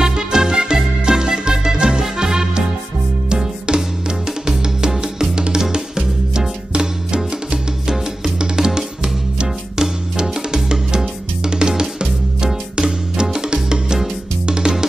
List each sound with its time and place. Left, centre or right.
0.0 s music: centre